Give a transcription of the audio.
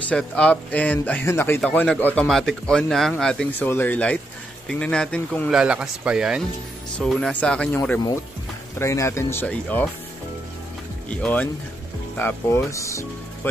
Set up and ayun, nakita ko nag-automatic on na ang ating solar light. Tingnan natin kung lalakas pa yan. So nasa akin yung remote. Try natin siya i-off, i-on, tapos